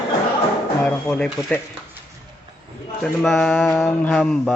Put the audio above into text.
Marang kulay puti. Ito namang hamba.